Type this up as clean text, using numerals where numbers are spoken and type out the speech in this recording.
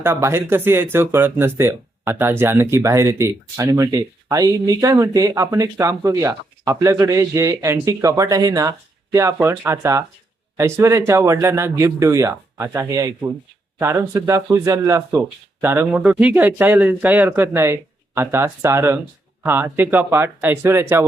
आता बाहेर कसे यायचं कळत नसते. आता जानकी बाहेर येते आणि म्हणते, आई, मी काय म्हणते, आपण एक काम करूया. आपल्याकडे जे अँटिक कपाट आहे ना, ते आपण आता ऐश्वर्याच्या वडिलांना गिफ्ट देऊया. आता हे ऐकून सारंग सुद्धा खुश झालेला असतो. सारंग म्हणतो, ठीक आहे, चालेल, काही हरकत नाही. आता सारंग हा ते कपाट ऐश्वर्याच्या